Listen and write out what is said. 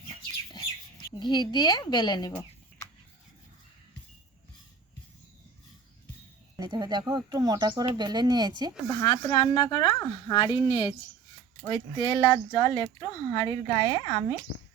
ঘি দিয়ে বেলে নেব। নিতে হবে। দেখো একটু মোটা করে বেলে নিয়েছি। ভাত রান্না করা হাঁড়ি নিয়েছি, ওই তেল আর জল একটু হাঁড়ির গায়ে আমি।